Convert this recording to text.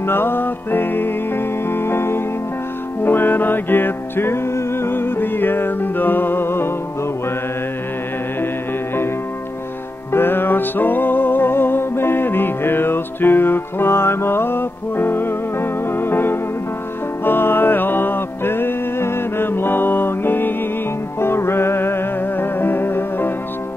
Nothing when I get to the end of the way. There are so many hills to climb upward. I often am longing for rest.